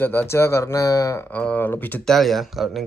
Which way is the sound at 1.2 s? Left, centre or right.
Centre.